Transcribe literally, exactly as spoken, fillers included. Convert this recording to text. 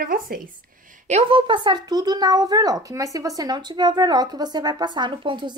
Pra vocês. Eu vou passar tudo na overlock, mas se você não tiver overlock, você vai passar no ponto.